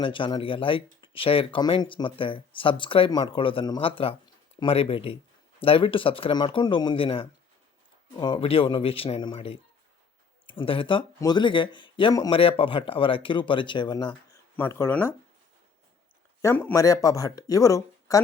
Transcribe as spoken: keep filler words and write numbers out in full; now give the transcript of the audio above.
ಚಾನಲ್ಗೆ like, share, comments ಮತ್ತು subscribe ಮಾಡ್ಕೊಳ್ಳೋದನ್ನು ಮಾತ್ರ ಮರಿಬೇಡಿ. ದಯವಿಟ್ಟು ಸಬ್ಸ್ಕ್ರೈಬ್ ಮಾಡಿಕೊಂಡು ಮುಂದಿನ ವಿಡಿಯೋವನ್ನು ವೀಕ್ಷಣೆಯನ್ನು ಮಾಡಿ ಅಂತ ಹೇಳ್ತಾ, ಮೊದಲಿಗೆ ಎಂ ಮರಿಯಪ್ಪ ಭಟ್ ಅವರ ಕಿರು ಪರಿಚಯವನ್ನು ಮಾಡ್ಕೊಳ್ಳೋಣ. ಎಂ ಮರಿಯಪ್ಪ ಭಟ್ ಇವರು.